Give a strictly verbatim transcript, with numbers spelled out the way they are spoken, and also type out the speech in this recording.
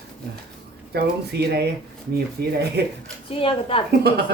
เจ้าลงสีใดหนีบสีใด ชี้ยังก็ตาม